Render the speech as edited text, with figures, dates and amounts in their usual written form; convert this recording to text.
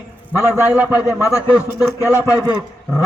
मला जायला पाहिजे, माझा खेळ सुंदर केला पाहिजे.